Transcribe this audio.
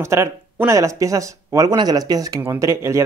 Mostrar una de las piezas o algunas de las piezas que encontré el día.